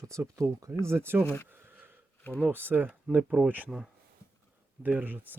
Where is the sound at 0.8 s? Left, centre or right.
Right.